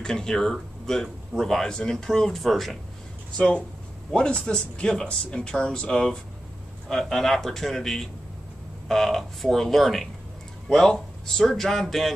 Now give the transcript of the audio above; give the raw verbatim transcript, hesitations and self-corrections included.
Can hear the revised and improved version. So what does this give us in terms of uh, an opportunity uh, for learning? Well, Sir John Daniel.